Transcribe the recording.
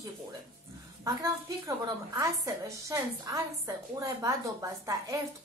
გიყურებ. მაგრამ ვფიქრობ, რომ ასევე შენს არხზე ყურებადობას და ერთ.